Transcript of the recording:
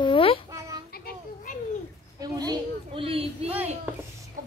Uli, Ulibi.